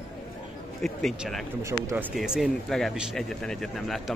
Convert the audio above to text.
Itt nincs elektromos autó, az kész. Én legalábbis egyetlen egyet nem láttam.